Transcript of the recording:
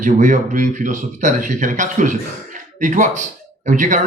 যে way of doing philosophy, তারা সেখানে কাজ করেছে, তারা it works. এবং যে কারণে।